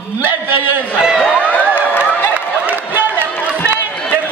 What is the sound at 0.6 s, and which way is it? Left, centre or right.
Speech, left.